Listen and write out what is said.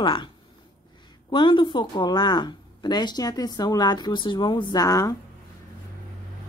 Quando for colar, prestem atenção o lado que vocês vão usar.